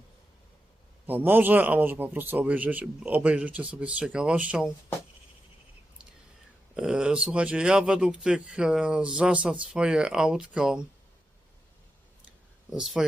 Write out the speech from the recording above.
pomoże, a może po prostu obejrzycie sobie z ciekawością. Słuchajcie, ja według tych zasad swoje autko, swoje